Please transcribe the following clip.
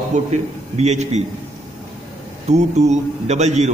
Output BHP 2200।